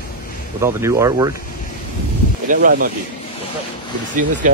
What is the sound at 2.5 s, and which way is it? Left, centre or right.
Speech, right.